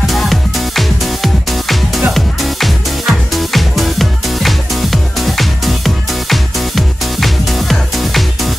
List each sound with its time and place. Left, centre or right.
0.1 s music: centre